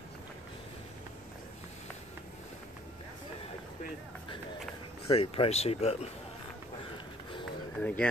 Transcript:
Pretty pricey, but, and again,